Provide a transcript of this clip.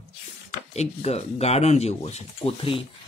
એક ગાળણ જેવું હશે, કોથળી.